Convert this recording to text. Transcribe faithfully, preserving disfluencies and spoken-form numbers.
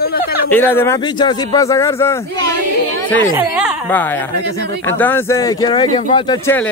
¿Y las demás bichas sí pasa, Garza? Sí. Sí. Vaya. Entonces, quiero ver quién falta, Chele.